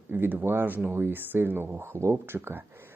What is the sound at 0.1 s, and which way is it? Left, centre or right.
Speech, right.